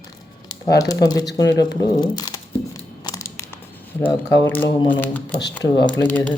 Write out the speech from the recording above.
Parcel పంపించుకునేటప్పుడు ఇలా కవర్లో మనం ఫస్ట్ అప్లై చేసే.